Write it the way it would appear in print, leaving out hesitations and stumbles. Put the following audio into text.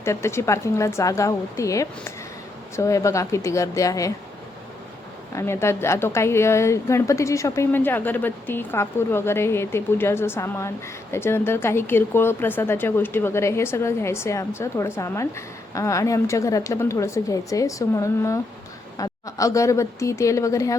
त्यात तशी पार्किंगला जागा होती आहे. सो हे बघा किती गर्दी आहे. आम्ही आता तो काही गणपतीची शॉपिंग म्हणजे अगरबत्ती, कापूर वगैरे, हे ते पूजाचं सामान, त्याच्यानंतर काही किरकोळ प्रसादाच्या गोष्टी वगैरे, हे सगळं घ्यायचं आहे आमचं थोडं सामान आणि आमच्या घरातलं पण थोडंसं घ्यायचं आहे. सो म्हणून मग अगरबत्ती, तेल वगैरे ह्या.